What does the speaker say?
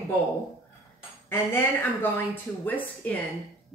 Bowl. And then I'm going to whisk in